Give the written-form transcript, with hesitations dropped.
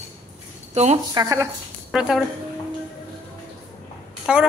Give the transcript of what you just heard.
ꯇꯣꯡꯉꯣ, ꯀꯥꯈꯠꯂꯣ꯫ ꯊꯧꯔꯣ, ꯊꯧꯔꯣ꯫ ꯊꯧꯔꯣ꯫